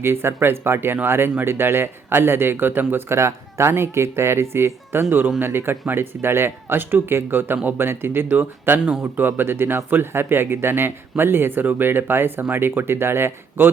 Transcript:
Surprise ಪಾರ್ಟಿಯನ್ನು arrange ಮಾಡಿದ್ದಾಳೆ. ಅಲ್ಲದೆ ಗೌತಮ್ಗೋಸ್ಕರ ತಾನೇ ಕೇಕ್ ತಯಾರಿಸಿ ತಂದು ರೂಮ್ನಲ್ಲಿ ಕಟ್ ಮಾಡಿಸಿದ್ದಾಳೆ. ಅಷ್ಟು ಕೇಕ್ ಗೌತಮ್ ಒಬ್ಬನೇ ತಿಂದಿದ್ದು ತನ್ನ ಹುಟ್ಟುಹಬ್ಬದ ದಿನ ಫುಲ್ ಹ್ಯಾಪಿಯಾಗಿದ್ದಾನೆ. ಮಲ್ಲಿ ಹೆಸರು ಬೇಳೆ ಪಾಯಸ ಮಾಡಿ ಕೊಟ್ಟಿದ್ದಾಳೆ. ಗೌತಮ್.